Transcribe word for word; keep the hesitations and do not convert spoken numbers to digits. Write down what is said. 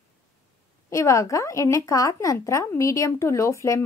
ಇವಾಗ ಎಣ್ಣೆ ಕಾದ ನಂತರ medium to low flame.